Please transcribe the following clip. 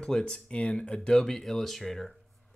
Templates in Adobe Illustrator.